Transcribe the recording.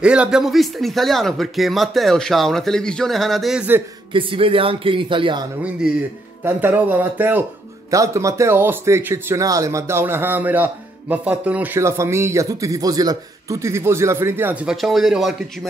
E l'abbiamo vista in italiano perché Matteo ha una televisione canadese che si vede anche in italiano, quindi tanta roba Matteo. Tra l'altro Matteo oste eccezionale, ma dà una camera, mi ha fatto conoscere la famiglia, tutti i tifosi della Fiorentina. Anzi, facciamo vedere qualche cimela.